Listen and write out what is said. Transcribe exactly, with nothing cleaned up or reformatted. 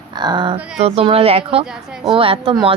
তো তোমরা দেখো, ও এত মজা।